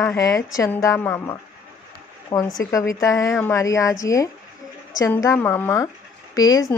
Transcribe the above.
है चंदा मामा। कौन सी कविता है हमारी आज ये? चंदा मामा। पेज।